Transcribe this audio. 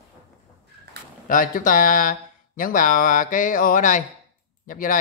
Rồi chúng ta nhấn vào cái ô ở đây, nhấp vô đây.